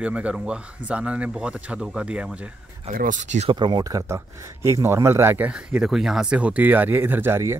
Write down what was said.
Video में करूँगा। ज़ाना ने बहुत अच्छा धोखा दिया है मुझे, अगर मैं उस चीज़ को प्रमोट करता। ये एक नॉर्मल रैक है, ये देखो यहाँ से होती हुई आ रही है, इधर जा रही है।